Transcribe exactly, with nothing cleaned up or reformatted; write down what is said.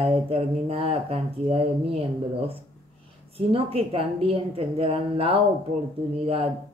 Determinada cantidad de miembros, sino que también tendrán la oportunidad.